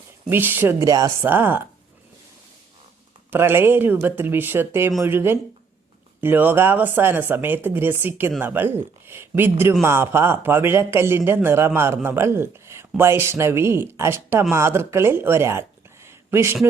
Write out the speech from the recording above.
വിശ്വഗ്രാസ, പ്രളയരൂപത്തിൽ വിശ്വത്തെ മുഴുവൻ ലോകാവസാന സമയത്ത് ഗ്രസിക്കുന്നവൾ. വിദ്രുമാഭ, പവിഴക്കല്ലിന്റെ നിറമാർന്നവൾ. വൈഷ്ണവി, അഷ്ടമാതൃക്കളിൽ ഒരാൾ. വിഷ്ണു.